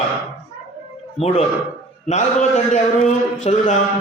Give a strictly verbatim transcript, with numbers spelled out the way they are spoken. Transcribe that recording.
మూడోది. నాలుగవ తండ్రి ఎవరు? చదువుదాం.